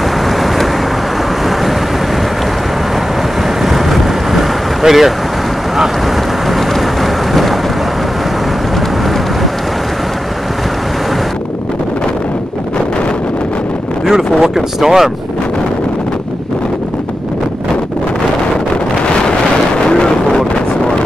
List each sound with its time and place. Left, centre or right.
3.6 s boat: centre
6.5 s vehicle: centre
14.4 s speech: centre
19.9 s vehicle: centre